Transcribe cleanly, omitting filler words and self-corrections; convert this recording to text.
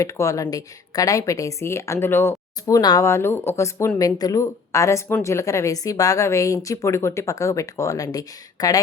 పెట్టుకోవాలండి. కడాయి పెట్టేసి అందులో స్పూన్ ఆవాలు, ఒక స్పూన్ మెంతులు, అర స్పూన్ జీలకర్ర వేసి బాగా వేయించి పొడి కొట్టి పక్కకు పెట్టుకోవాలండి. కడాయి.